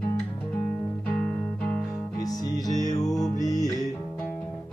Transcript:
Et si j'ai oublié.